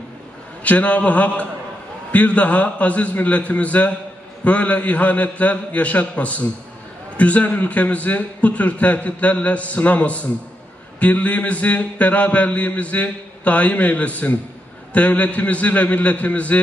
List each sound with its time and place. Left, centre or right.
0.7 s mantra: left